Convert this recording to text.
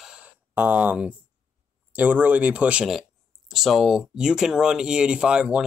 It would really be pushing it. So you can run E85 1